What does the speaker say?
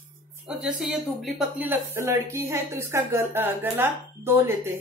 और जैसे ये दुबली पतली लड़की है तो इसका गला 2 लेते हैं।